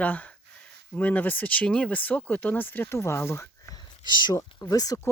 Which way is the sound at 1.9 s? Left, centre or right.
Left.